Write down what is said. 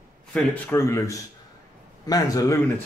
Philip Screwloose. Man's a lunatic.